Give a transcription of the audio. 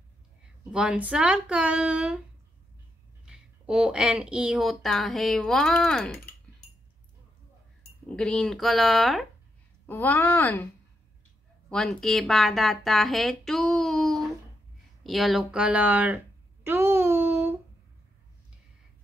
One circle. ONE होता है 1। Green colour 1। 1 के बाद आता है 2। Yellow colour 2।